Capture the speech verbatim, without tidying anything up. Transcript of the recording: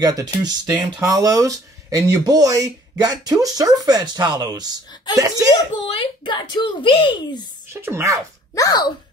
Got the two stamped holos, and your boy got two Sirfetch'd holos. That's And your it. Boy got two V's. Shut your mouth. No.